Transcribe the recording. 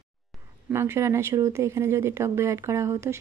মাংস রান্নার শুরুতে এখানে যদি টক দই অ্যাড করা হতো।